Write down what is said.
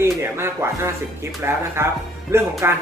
เนี่ยมากกว่า 50 คลิปแล้วนะครับ เรื่องของการ